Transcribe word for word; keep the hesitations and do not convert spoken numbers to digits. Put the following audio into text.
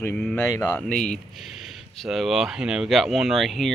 We may not need. So, uh, you know, we got one right here.